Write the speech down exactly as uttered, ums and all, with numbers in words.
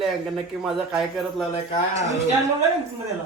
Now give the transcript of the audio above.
नक्की माझा काय करत लागलाय काय. स्टँड. त्याला.